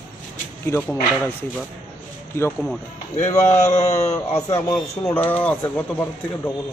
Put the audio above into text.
কীরকম অর্ডার আছে এবার? কীরকম অর্ডার? এবার আছে আমার 16টা আছে, গতবার থেকে ডবল।